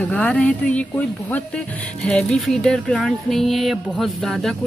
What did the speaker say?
लगा रहे हैं तो ये कोई बहुत heavy feeder plant नहीं है या बहुत ज़्यादा कोई।